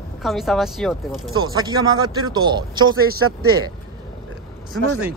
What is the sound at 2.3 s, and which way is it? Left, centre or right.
Speech, centre.